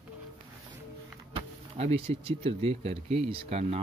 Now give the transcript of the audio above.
अब इसे चित्र देख करके इसका नाम।